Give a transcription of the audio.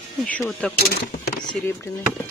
Еще вот такой серебряный.